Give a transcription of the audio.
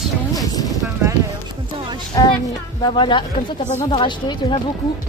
Et c'était pas mal, alors je comptais en racheter. Bah voilà, comme ça t'as pas besoin d'en racheter, il y en a beaucoup.